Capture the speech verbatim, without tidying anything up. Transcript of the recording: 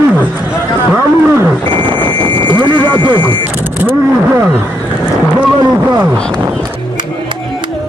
Amurut. Minute atok. Minute. Zaman.